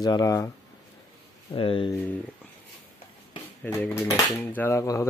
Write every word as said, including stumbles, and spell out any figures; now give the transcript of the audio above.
যারা এই এই যেগুলি মেশিন যারা কোথাও।